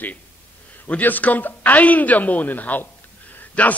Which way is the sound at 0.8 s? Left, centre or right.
Left.